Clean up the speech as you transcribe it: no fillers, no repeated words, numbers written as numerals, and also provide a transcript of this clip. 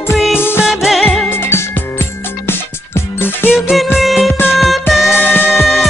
Ring my bell. You can ring my bell.